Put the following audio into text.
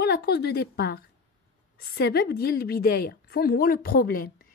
La cause de départ، السبب ديال البداية، فهم؟ هو le problème.